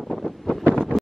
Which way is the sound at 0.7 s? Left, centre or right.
Left.